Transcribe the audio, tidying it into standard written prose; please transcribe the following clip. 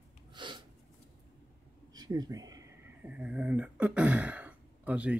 Excuse me. And Aussie.